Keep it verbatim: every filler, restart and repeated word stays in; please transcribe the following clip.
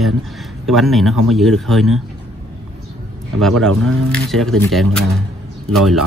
Cái bánh này nó không có giữ được hơi nữa, và bắt đầu nó sẽ ra cái tình trạng là lồi lõm.